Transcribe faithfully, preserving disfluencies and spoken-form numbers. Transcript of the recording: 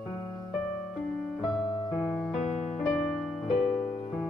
(no speech)